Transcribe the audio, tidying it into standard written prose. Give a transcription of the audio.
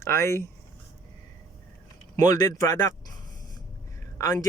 Ay molded product. Ang